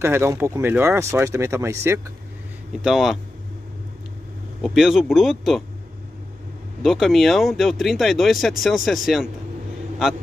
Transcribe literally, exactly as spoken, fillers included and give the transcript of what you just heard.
Carregar um pouco melhor, a soja também tá mais seca. Então, ó, o peso bruto do caminhão deu trinta e dois mil setecentos e sessenta. A